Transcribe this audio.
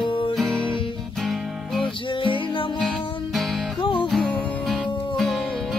বুঝলি না মন কবু।